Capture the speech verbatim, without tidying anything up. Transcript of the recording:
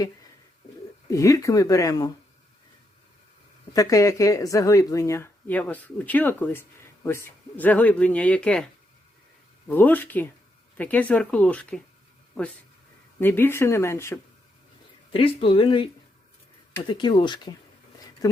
Гірки ми беремо таке, яке заглиблення. Я вас учила колись. Ось заглиблення, яке в ложки, таке зверху ложки. Ось, не більше, не менше. Три з половиною отакі ложки.